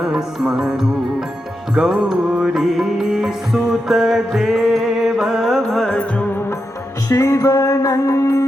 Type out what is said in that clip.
સ્મરું, Gauri સુત Dev ભજું, શિવનંદન.